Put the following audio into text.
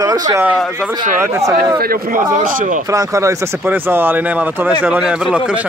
Završilo natjecanje. Upravo završilo. Franko Aralica se porezao, ali nema to veze jer on je vrlo kršen.